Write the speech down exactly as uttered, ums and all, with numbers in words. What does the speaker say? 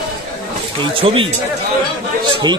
সেই ছবি সেই।